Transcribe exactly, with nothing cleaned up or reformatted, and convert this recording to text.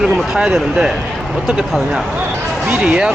그러면 타야 되는데 어떻게 타느냐? 미리 예약.